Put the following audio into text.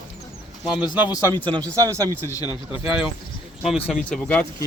Mamy znowu samice, nam się same samice dzisiaj nam się trafiają. Mamy samice bogatki.